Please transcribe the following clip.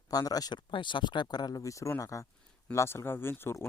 1500 रुपये. सबस्क्राईब करायला विसरू नका. लासलगाव विंचूर.